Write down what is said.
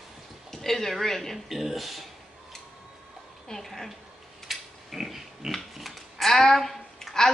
Is it really? Yes. Okay. I